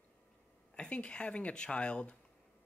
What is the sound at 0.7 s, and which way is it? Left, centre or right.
Speech, centre.